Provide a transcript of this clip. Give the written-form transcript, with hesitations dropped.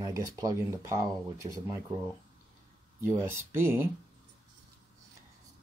I guess plug in the power, which is a micro USB.